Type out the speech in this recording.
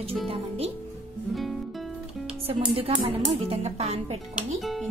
చూద్దామండి. సో ముందుగా మనము ఈ విధంగా పాన్ పెట్టుకొని